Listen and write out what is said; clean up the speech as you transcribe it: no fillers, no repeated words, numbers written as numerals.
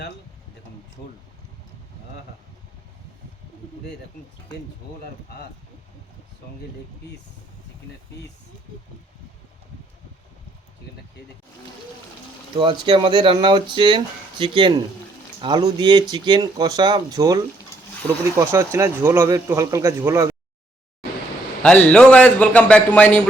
দেখুন ঝোল, আহা, দুপুরে এরকম চিকেন ঝোল আর ভাত, সঙ্গে লেগ পিস, চিকেনের পিস। চিকেনটা খেয়ে দেখ। তো আজকে আমাদের রান্না হচ্ছে চিকেন, আলু দিয়ে চিকেন কষা ঝোল। পুরোপুরি কষা হচ্ছে না, ঝোল হবে, একটু হালকা হালকা ঝোল হবে। Hello guys, welcome back to my new.